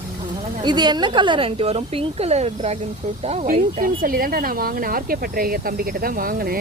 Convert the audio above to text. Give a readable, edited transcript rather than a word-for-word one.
இது என்ன colour aunty வரும்? Pink colour dragon ஃப்ரூட்டா? பிங்க்னு சொல்லி தான்டா நான் வாங்கினேன். ஆர்கே பற்றை தம்பி கிட்ட தான் வாங்கினேன்.